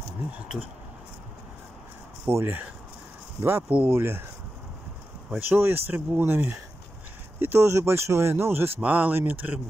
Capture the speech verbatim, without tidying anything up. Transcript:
Тут поле. Два поля. Большое с трибунами. И тоже большое, но уже с малыми трибунами.